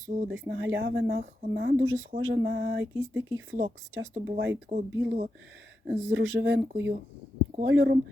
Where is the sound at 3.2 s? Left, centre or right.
Right.